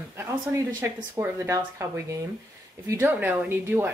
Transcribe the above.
I also need to check the score of the Dallas Cowboy game. If you don't know and you do watch